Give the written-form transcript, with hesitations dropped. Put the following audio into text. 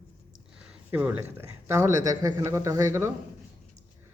এভাবে লেখা যায়। তাহলে দেখো, এখানে কত হয়ে গেল?